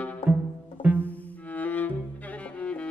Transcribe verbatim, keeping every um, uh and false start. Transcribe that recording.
(no speech)